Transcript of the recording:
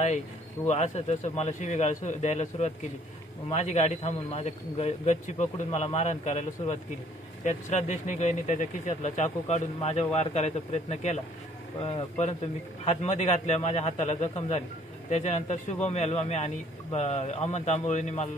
आहे तू, असं तसं मला शिवीगाळ द्यायला सुरुवात केली. माझी गाडी थांबून माझ्या गच्ची पकडून मला मारहाण करायला सुरुवात केली. त्यात श्रद्धेश निगळेने त्याच्या खिशातला चाकू काढून माझ्या वार करायचा प्रयत्न केला, परंतु मी हातमध्ये घातल्या माझ्या हाताला जखम झाली. त्याच्यानंतर शुभम यालवामी आणि अमन तांबोळीने मला.